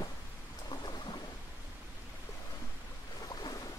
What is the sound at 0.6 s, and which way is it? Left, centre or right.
Thunder, left.